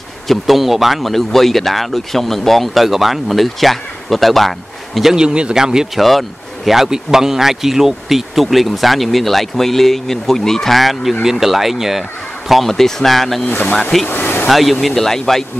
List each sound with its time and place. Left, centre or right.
0.3 s speech: centre
5.1 s a man's voice: centre
5.9 s speech: centre
13.5 s speech: left
14.0 s a sound: left
14.5 s speech: centre